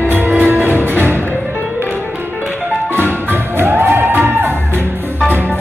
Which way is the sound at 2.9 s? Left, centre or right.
Right.